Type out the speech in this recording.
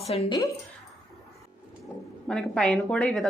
అండి. మనకి పైన కూడా ఈ విధంగా.